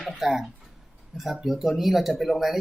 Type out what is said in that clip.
ต่างๆนะครับ เดี๋ยวตัวนี้เราจะไปลงรายละ